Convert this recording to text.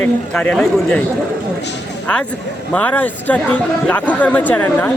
कार्यालय गोंदिया येथे. आज महाराष्ट्रातील लाखो कर्मचाऱ्यांना.